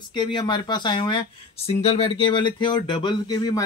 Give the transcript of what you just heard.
के भी हमारे पास आए हुए हैं, सिंगल बेड के वाले थे और डबल के भी हमारे।